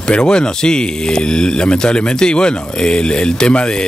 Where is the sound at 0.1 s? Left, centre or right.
Centre.